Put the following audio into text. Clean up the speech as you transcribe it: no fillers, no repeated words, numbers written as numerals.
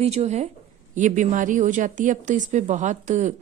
जो है ये बीमारी हो जाती है। अब तो इस पे बहुत